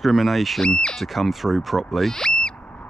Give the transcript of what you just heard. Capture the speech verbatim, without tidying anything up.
Discrimination to come through properly.